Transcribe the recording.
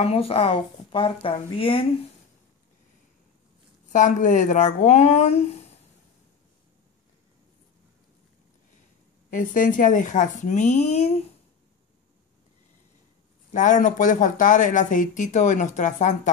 Vamos a ocupar también sangre de dragón, esencia de jazmín. Claro, no puede faltar el aceitito de nuestra Santa.